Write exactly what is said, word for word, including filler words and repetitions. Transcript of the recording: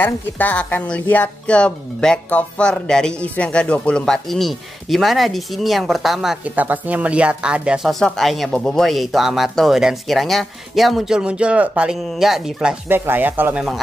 Sekarang kita akan melihat ke back cover dari isu yang ke dua puluh empat ini, dimana di sini yang pertama kita pastinya melihat ada sosok ayahnya Boboiboy, yaitu Amato, dan sekiranya ya muncul-muncul paling nggak di flashback lah ya kalau memang.